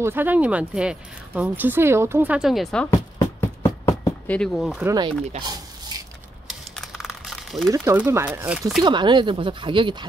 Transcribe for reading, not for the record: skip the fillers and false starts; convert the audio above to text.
사장님한테 주세요 통사정에서 데리고 온 그런 아이입니다. 이렇게 얼굴 두수가 많은 애들은 벌써 가격이 다.